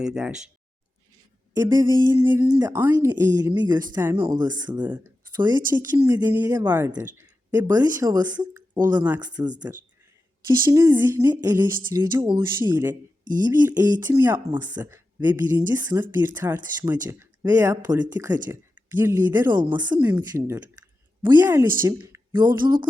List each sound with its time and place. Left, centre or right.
0.0 s speech: centre
1.5 s speech: centre
19.6 s speech: centre